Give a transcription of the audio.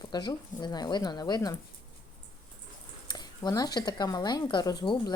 Покажу, не знаю, видно, не видно. Вона ще така маленька, розгублена.